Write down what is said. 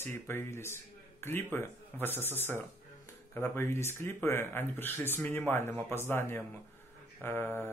Появились клипы в СССР. Когда появились клипы, они пришли с минимальным опозданием.